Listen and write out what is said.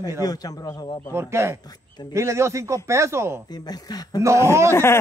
Mira. Dios, chambroso, guapa. ¿Por qué? Y le dio 5 pesos. Te inventaste. No.